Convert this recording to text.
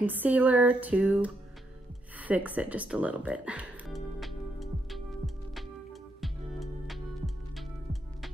Concealer to fix it just a little bit.